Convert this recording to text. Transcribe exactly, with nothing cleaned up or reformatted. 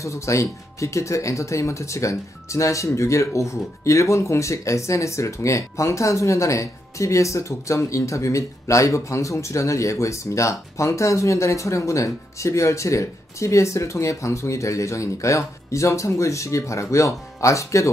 소속사인 빅히트 엔터테인먼트 측은 지난 십육 일 오후 일본 공식 에스엔에스를 통해 방탄소년단의 티비에스 독점 인터뷰 및 라이브 방송 출연을 예고했습니다. 방탄소년단의 촬영분은 십이월 칠일 티비에스를 통해 방송이 될 예정이니까요. 이 점 참고해주시기 바라고요. 아쉽게도